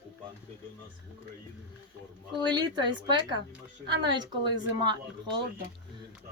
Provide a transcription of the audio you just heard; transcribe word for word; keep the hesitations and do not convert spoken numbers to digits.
Коли літо і спека, а навіть коли зима і холодно.